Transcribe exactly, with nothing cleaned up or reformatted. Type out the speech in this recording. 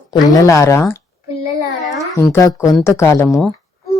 పిల్లలారా, పిల్లలారా, ఇంకా కొంతకాలము.